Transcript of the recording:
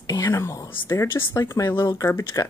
Animals. They're just like my little garbage gut.